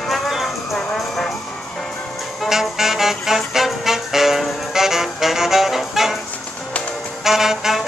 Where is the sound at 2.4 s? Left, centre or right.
Centre.